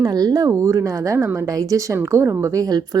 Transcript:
நல்லா ஊறுனா தான் நம்ம டைஜஷனுக்கும் ரொம்பவே ஹெல்ப்ஃபுல்லாக.